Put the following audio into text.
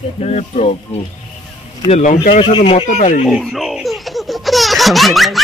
ହେ ପ୍ରଭୁ, ଇଏ ଲଙ୍କା ଗଛ ତ ମତେ ପାରିବି।